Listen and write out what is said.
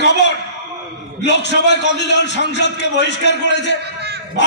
খবর? লোকসভায় কতজন সাংসদকে বহিষ্কার করেছে?